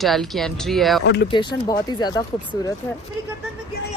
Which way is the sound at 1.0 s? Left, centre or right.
Left.